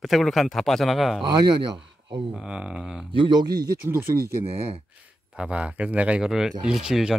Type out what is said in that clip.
베타글루칸 다 빠져나가. 아니야. 아우. 아. 여기 이게 중독성이 있겠네. 봐봐. 그래서 내가 이거를 야. 일주일 전에.